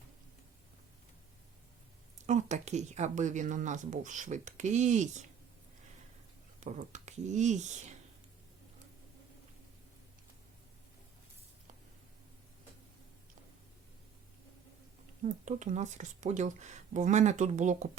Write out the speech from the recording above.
Отакий, аби він у нас був швидкий, пруткий. Тут у нас розподіл, бо в мене тут було.